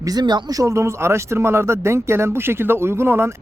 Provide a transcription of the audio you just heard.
Bizim yapmış olduğumuz araştırmalarda denk gelen bu şekilde uygun olan.